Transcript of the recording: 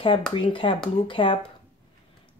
Cap, green cap, blue cap.